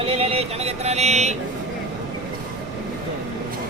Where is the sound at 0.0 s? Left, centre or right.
Right.